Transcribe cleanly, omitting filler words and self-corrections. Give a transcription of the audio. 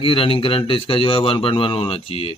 कि running current इसका जो है 1.1 होना चाहिए।